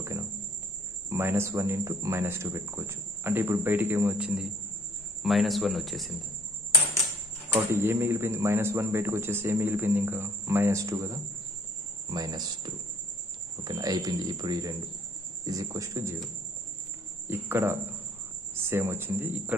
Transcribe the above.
ఓకేనా? -1 ఇంటూ -2 పెట్టుకోవచ్చు. అంటే ఇప్పుడు బయటికి ఏమొచ్చింది? -1 వచ్చేసింది. కాబట్టి ఏం మిగిలిపోయింది? -1 బయటకు వచ్చేసి ఏం మిగిలిపోయింది? ఇంకా -2 కదా, -2. ఓకేనా? అయిపోయింది. ఇప్పుడు ఈ రెండు is equals to 0. ఇక్కడ సేమ్ వచ్చింది, ఇక్కడ.